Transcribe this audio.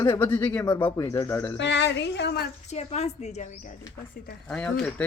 બધી જગ્યાએ મારા બાપુની દડાડેલ. પણ આ રી અમારે 4-5 દી જ આવી ગાડી પછી તો. અહીંયા આવતે.